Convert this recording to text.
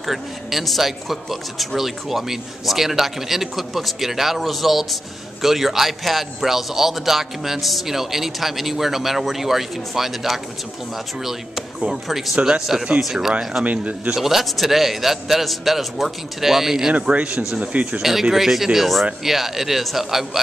Inside QuickBooks. It's really cool. I mean, scan a document into QuickBooks, get it out of Results, go to your iPad, browse all the documents, you know, anytime, anywhere, no matter where you are, you can find the documents and pull them out. It's really cool. We're pretty So that's the future, right? I mean, just well, that's today. That is working today. Well, I mean, integrations in the future is going to be the big deal, right? Yeah, it is. I